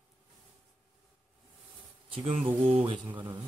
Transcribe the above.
지금 보고 계신 거는